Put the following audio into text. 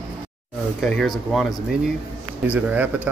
Okay, here's Iguana's menu. These are their appetizers.